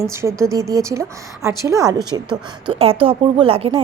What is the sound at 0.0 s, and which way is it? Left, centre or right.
A woman's voice, centre.